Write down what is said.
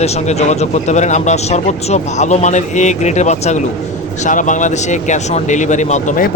সঙ্গে যোগাযোগ করতে পারেন। আমরা সর্বোচ্চ ভালো মানের এ গ্রেডের বাচ্চাগুলো সারা বাংলাদেশে ক্যাশ অন ডেলিভারির মাধ্যমে।